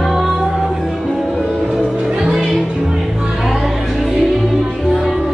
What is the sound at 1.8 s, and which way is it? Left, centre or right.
Music, right.